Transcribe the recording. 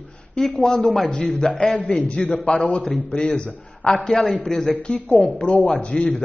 E quando uma dívida é vendida para outra empresa, aquela empresa que comprou a dívida